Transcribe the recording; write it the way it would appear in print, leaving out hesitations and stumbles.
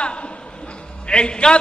En